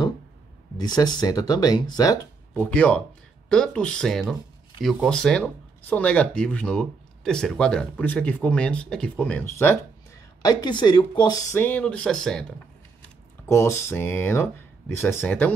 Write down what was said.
De 60 também, certo? Porque, ó, tanto o seno e o cosseno são negativos no terceiro quadrante. Por isso que aqui ficou menos e aqui ficou menos, certo? Aí, que seria o cosseno de 60? Cosseno de 60 é 1.